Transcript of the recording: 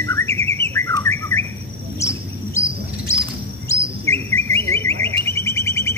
(no speech)